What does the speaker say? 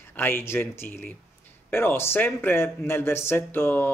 ai gentili. Però sempre nel versetto